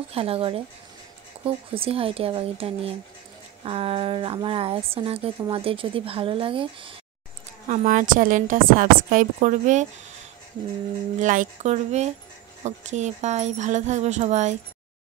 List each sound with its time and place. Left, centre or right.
0.1 s a woman's voice: right
7.6 s a woman's voice: right
11.1 s a woman's voice: right